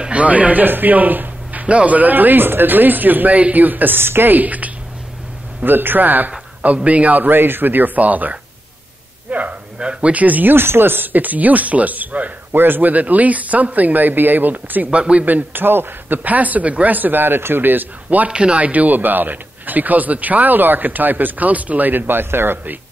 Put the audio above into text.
Right. I mean, I just feel... No, but at least you've escaped the trap of being outraged with your father. Yeah, I mean that... Which is useless. It's useless. Right. Whereas with at least something may be able to see, but we've been told the passive-aggressive attitude is, what can I do about it? Because the child archetype is constellated by therapy.